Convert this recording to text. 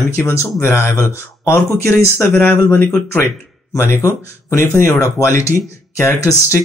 हामी के भन्छौँ? भेराएबल। अर्को के रहेछ त भेराएबल भनेको? ट्रेट भनेको कुनै पनि एउटा क्वालिटी, क्यारेक्टरिस्टिक।